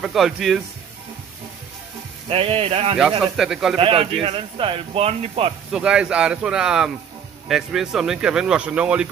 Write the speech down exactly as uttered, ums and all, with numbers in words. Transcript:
Difficulties. Hey, hey, that We have some technical difficulties. Helen style, burn the pot. So guys, I just wanna um explain something. Kevin rushing down all the